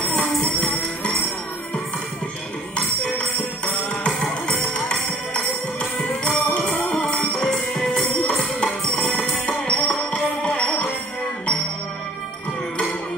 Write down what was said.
(no speech)